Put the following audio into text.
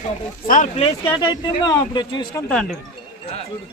Sir place కేటాయితే ఇప్పుడు చూసుకుంటా అండి.